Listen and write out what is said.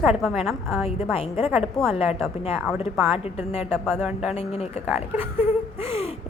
കടുപ്പം വേണം. ഇത് ഭയങ്കര കടുപ്പവും അല്ല കേട്ടോ. പിന്നെ അവിടെ ഒരു പാട്ടിട്ടിരുന്ന കേട്ടോ, അപ്പോൾ അതുകൊണ്ടാണ് ഇങ്ങനെയൊക്കെ കാണിക്കുന്നത്.